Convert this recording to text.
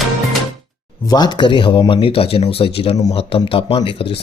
વાત કરીએ હવામાનની, તો આજે નવસારી જિલ્લાનું મહત્તમ તાપમાન 31.